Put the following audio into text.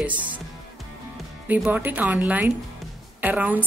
We bought it online around